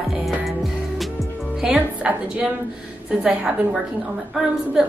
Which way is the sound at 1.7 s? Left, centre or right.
Centre.